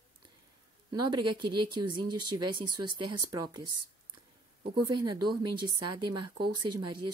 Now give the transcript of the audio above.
Nóbrega queria que os índios tivessem suas terras próprias. O governador Mem de Sá demarcou sesmarias.